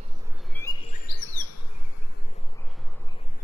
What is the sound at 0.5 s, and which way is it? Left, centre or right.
Bird vocalization, centre.